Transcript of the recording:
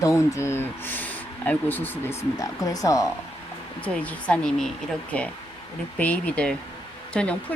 더운 줄 알고 있을 수도 있습니다. 그래서 저희 집사님이 이렇게 우리 베이비들 전용.